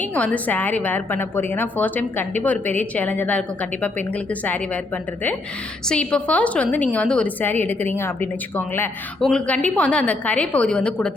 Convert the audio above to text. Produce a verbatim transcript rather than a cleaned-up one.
நீங்கள் வந்து saree வேர் பண்ண போகிறீங்கன்னா ஃபர்ஸ்ட் டைம் கண்டிப்பாக ஒரு பெரிய சேலஞ்சாக தான் இருக்கும் கண்டிப்பாக பெண்களுக்கு saree வேர் பண்ணுறது. ஸோ இப்போ ஃபர்ஸ்ட் வந்து நீங்கள் வந்து ஒரு saree எடுக்கிறீங்க அப்படின்னு வச்சுக்கோங்களேன், உங்களுக்கு கண்டிப்பாக வந்து அந்த கரை பகுதி வந்து கொடுத்து.